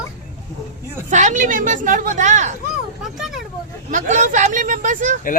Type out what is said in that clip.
Family members ನೋಡ್ಬೋದಾ? ಪಕ್ಕ ನೋಡ್ಬೋದು. ಮಕ್ಕಳು, ಫ್ಯಾಮಿಲಿ ಮೆಂಬರ್ಸ್. ಎಲ್ಲ.